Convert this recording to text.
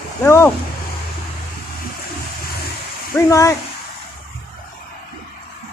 เร็ว วิ่งหน่อย